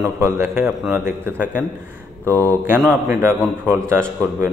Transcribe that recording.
ফল দেখাই, আপনারা দেখতে থাকেন। তো কেন আপনি ড্রাগন ফল চাষ করবেন?